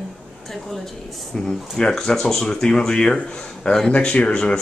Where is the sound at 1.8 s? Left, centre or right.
Centre.